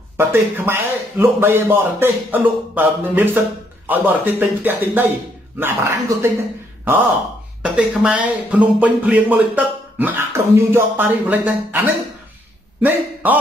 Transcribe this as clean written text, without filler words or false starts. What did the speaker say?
ប្រទេសខ្មែរលក់ដីឲ្យបរទេស លក់មានសិទ្ធិឲ្យបរទេសទិញផ្ទះទិញដីណា បារាំងក៏ទិញដែរ។ អូ ប្រទេសខ្មែរភ្នំពេញភ្លៀងមកលិចទឹក មកអាក្រុងញូវយ៉កប៉ារីសក៏លិចដែរ អាហ្នឹងនេះ។ អូ។